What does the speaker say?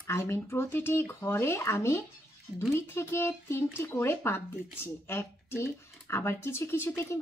I mean প্রতিটি ঘরে আমি 2 থেকে 3টি করে পাপ দিচ্ছি, একটি, আবার কিছু কিছুতে কিন্তু।